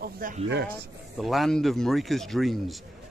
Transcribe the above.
Of the Yes, the land of Marika's dreams.